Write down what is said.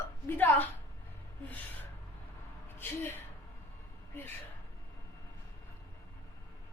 Bir daha. 1, 2, 1.